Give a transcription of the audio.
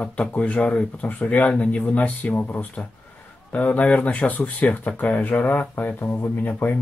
От такой жары, потому что реально невыносимо просто. Да, наверное, сейчас у всех такая жара, поэтому вы меня поймете.